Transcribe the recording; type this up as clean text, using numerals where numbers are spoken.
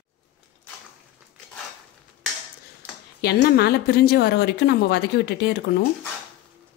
எண்ணெய் மேலே பிரிஞ்சு வர வரைக்கும் நம்ம வதக்கி விட்டுட்டே இருக்கணும்.